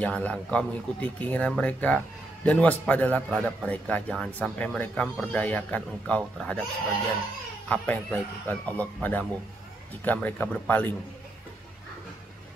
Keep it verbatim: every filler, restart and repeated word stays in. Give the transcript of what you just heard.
Janganlah engkau mengikuti keinginan mereka dan waspadalah terhadap mereka. Jangan sampai mereka memperdayakan engkau terhadap sebagian apa yang telah diturunkan Allah kepadamu. Jika mereka berpaling.